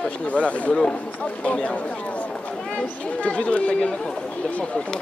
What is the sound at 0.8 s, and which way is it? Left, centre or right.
Speech, left.